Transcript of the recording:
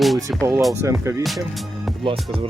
Вулиці Павла Усенка, 8. Будь ласка, звертайтеся.